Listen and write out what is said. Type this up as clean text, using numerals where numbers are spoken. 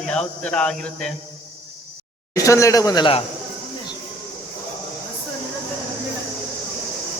ಯಾವ ಥರ ಆಗಿರುತ್ತೆ. ಇಷ್ಟೊಂದು ಲೇಟಾಗಿ ಬಂದಲ್ಲ.